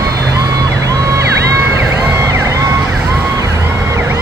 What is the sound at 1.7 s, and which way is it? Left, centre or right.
Emergency vehicle, right.